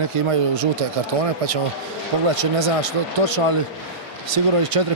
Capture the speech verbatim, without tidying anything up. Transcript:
Neki imaju žute kartone, pa ćemo pogledati, ne znam što točno, ali sigurno ih četiri.